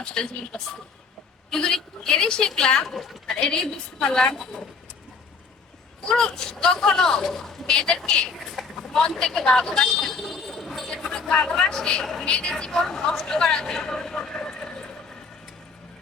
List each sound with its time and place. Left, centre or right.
0.0 s speech: centre
1.5 s speech: centre
2.8 s a woman's voice: centre
3.5 s speech: centre
6.1 s speech: centre
8.5 s a sound: centre
9.0 s speech: centre
11.0 s a sound: centre
11.5 s speech: centre